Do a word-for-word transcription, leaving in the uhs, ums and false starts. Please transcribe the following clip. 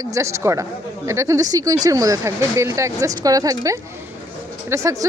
Adjust করা, এটা কিন্তু সিকোয়েন্সের মধ্যে থাকবে, বেলটা অ্যাডজাস্ট করা থাকবে। এটা থাকছে।